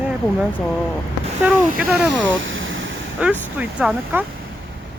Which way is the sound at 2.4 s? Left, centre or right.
Right.